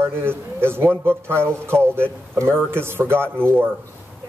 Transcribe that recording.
As one book title called it, America's Forgotten War.